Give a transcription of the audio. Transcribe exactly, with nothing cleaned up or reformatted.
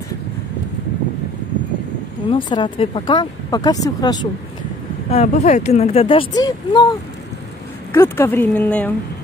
Но в Саратове пока, пока все хорошо. Бывают иногда дожди, но кратковременные.